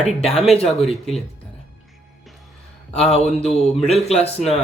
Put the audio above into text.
Damage ಆಗೋ ರೀತಿಲಿ ಎತ್ತಾರೆ. ಆ ಒಂದು ಮಿಡಲ್ ಕ್ಲಾಸ್ನ.